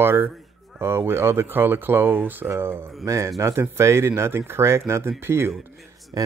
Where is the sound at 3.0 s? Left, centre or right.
Right.